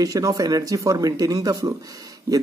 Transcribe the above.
Of energy for maintaining the flow. ये।